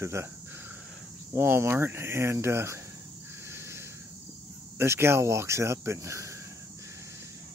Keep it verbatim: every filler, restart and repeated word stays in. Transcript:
To the Walmart, and uh, this gal walks up and